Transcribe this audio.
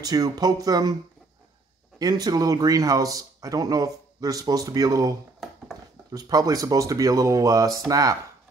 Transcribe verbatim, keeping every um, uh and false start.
To poke them into the little greenhouse. I don't know if there's supposed to be a little, there's probably supposed to be a little uh, snap.